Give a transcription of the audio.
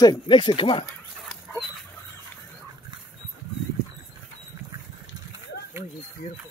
Nixon, come on. Boy, he's beautiful.